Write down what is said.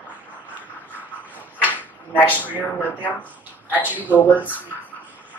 Next video में मिलते हैं हम एक्चुअली गूगल्स में।